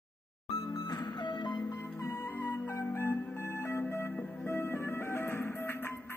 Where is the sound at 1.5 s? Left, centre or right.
Left.